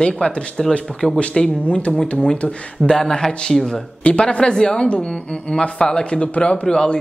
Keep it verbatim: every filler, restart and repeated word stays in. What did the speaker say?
Dei quatro estrelas porque eu gostei muito, muito, muito da narrativa. E parafraseando uma fala aqui do próprio Ollie.